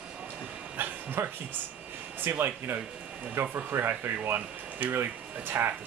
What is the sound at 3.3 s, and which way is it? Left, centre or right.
Speech, right.